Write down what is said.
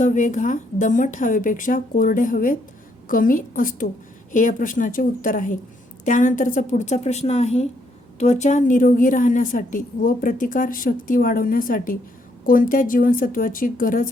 वेग हा दमट हवेपेक्षा कोरड्या हवेत कमी असतो. हे या प्रश्नाचे उत्तर आहे. त्यानंतरचा पुढचा प्रश्न आहे, त्वचा निरोगी राहण्यासाठी व प्रतिकार शक्ती वाढवण्यासाठी कोणत्या जीवनसत्वाची गरज?